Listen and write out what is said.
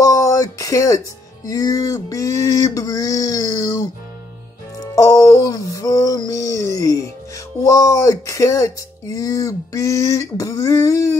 Why can't you be blue over me? Why can't you be blue?